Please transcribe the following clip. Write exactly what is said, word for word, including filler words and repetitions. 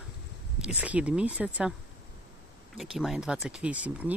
І схід місяця, який має двадцять вісім днів.